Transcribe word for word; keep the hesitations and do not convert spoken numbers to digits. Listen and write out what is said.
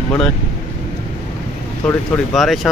बने थोड़ी थोड़ी बारिश।